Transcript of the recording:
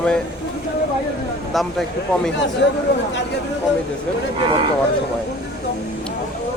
দামটা একটু কমই হচ্ছে, কমই দিয়েছে বর্তমান সময়ে।